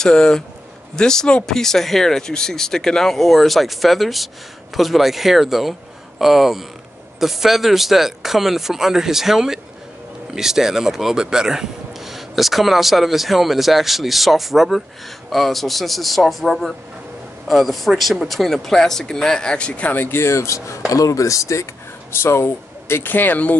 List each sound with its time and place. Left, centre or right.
0.0 s speech: centre
18.4 s speech: centre; by 20.1 s left
20.1 s speech: left
20.9 s speech: left
22.2 s speech: left